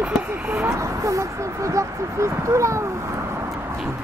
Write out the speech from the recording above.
Faut mettre les feux d'artifice tout là-haut.